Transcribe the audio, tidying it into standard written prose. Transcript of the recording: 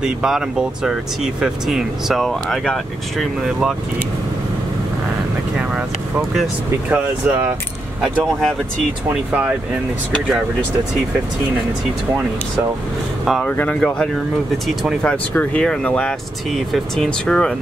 The bottom bolts are T15, so I got extremely lucky, and the camera has to focus because I don't have a T25 in the screwdriver, just a T15 and a T20. So we're gonna go ahead and remove the T25 screw here and the last T15 screw, and